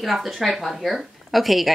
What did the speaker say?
Get off the tripod here. Okay, you guys.